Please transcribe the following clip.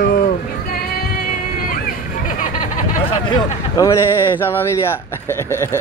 Pasa, tío? Hombre, esa familia.